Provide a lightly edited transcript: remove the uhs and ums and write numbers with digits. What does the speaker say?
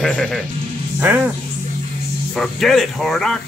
Huh? Forget it, Hordak.